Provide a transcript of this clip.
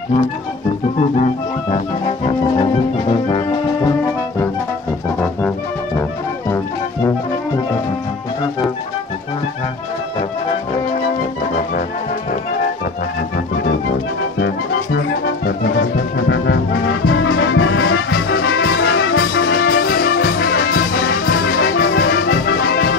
(no speech)